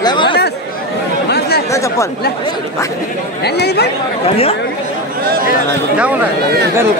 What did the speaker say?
चप्पल। क्या बोल रहा है? इधर।